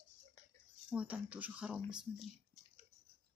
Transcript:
Ой, там тоже хоромы, смотри.